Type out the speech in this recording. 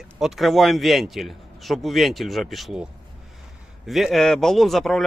Откриваємо вентиль, щоб у вентиль вже пішло. Балон заправляємо.